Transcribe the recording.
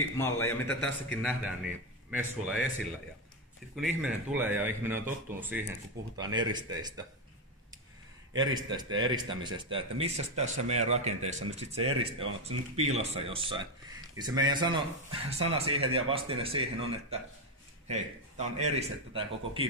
Malleja, mitä tässäkin nähdään, niin messuilla esillä. Ja sitten kun ihminen tulee ja ihminen on tottunut siihen, kun puhutaan eristeistä ja eristämisestä, että missä tässä meidän rakenteessa nyt sitten se eriste on, onko se nyt piilossa jossain. Niin se meidän sana siihen ja vastine siihen on, että hei, tämä on eristettä tämä koko kivi.